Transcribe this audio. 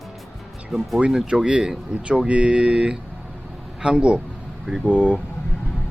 지금 보이는 쪽이 이쪽이 한국, 그리고